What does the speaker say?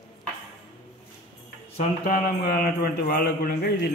సంతానం కానటువంటి వాళ్ళకు కూడా ఇది.